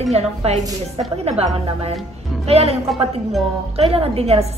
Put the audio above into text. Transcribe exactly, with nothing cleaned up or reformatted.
Niya ng five years, napakinabangan naman. Kaya lang yung kapatid mo, kailangan din niya.